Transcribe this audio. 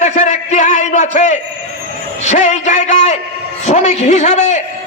দেশের একটি আইন আছে, সেই জায়গায় শ্রমিক হিসাবে।